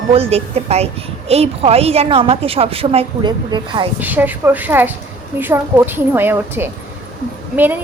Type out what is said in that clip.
বল দেখতে পাই। এই ভয়ই যেন আমাকে সবসময় কুরে কুরে খায়। নিঃশ্বাস প্রশ্বাস ভীষণ কঠিন হয়ে ওঠে। মেনে।